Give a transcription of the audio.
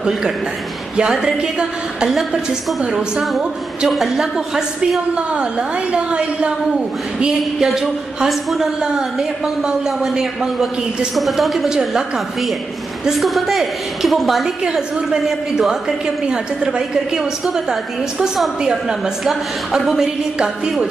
करता है। याद रखिएगा, अल्लाह पर जिसको भरोसा हो, जो अल्लाह को हस्बी अल्लाह ला इलाहा इल्ला हू, ये या जो हस्बुन अल्लाह निअमल मौला व निअमल वकील, जिसको पता हो कि मुझे अल्लाह काफ़ी है, जिसको पता है कि वो मालिक के हजूर मैंने अपनी दुआ करके, अपनी हाजत रवाई करके उसको बता दी, उसको सौंप दिया अपना मसला, और वो मेरे लिए काफ़ी हो।